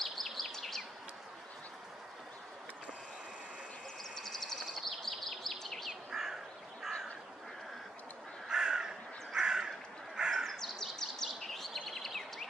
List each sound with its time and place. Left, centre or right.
0.0 s bird vocalization: centre
4.1 s a sound: centre
6.0 s crow: centre
8.5 s crow: centre
10.3 s bird vocalization: centre